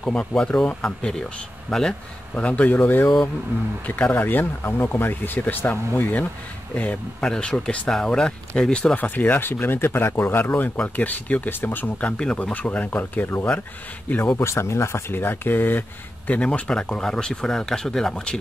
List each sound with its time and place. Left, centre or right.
0.0 s speech: centre
2.3 s speech: left
7.2 s speech: centre
8.9 s speech: left
12.0 s speech: centre
12.5 s speech: left
14.3 s speech: left
16.3 s speech: centre